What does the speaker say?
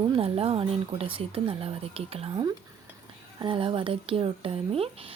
நல்லா ஆனியன் கூட சேர்த்து நல்லா வதக்கிக்கலாம். நல்லா வதக்கி விட்டாலுமே.